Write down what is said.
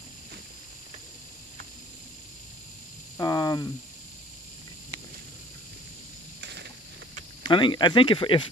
I think if